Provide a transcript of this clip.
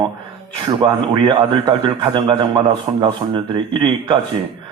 출가한 우리의 아들, 딸들 가정가정마다 손자, 손녀들의 이르기까지.